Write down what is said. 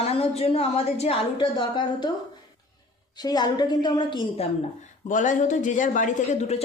বানানোর জন্য আমাদের যে আলুটা দরকার হতো সেই আলুটা কিন্তু আমরা কিনতাম না, বলাই হতো যে যার বাড়ি থেকে দুটো।